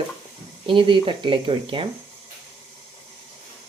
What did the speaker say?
ഇനി ഇത് ഈ തട്ടിലേക്ക് ഒഴിക്കാം.